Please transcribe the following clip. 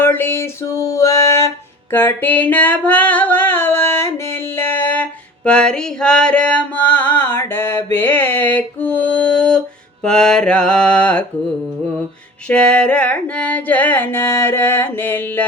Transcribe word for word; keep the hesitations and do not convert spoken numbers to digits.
ಗೊಳಿಸುವ ಕಠಿಣ ಭಾವವನ್ನೆಲ್ಲ ಪರಿಹಾರ ಮಾಡಬೇಕು. ಪರಾಕು ಶರಣ ಜನರನೆಲ್ಲ.